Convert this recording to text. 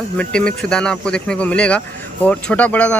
मिट्टी मिक्स दाना आपको देखने को मिलेगा और छोटा बड़ा।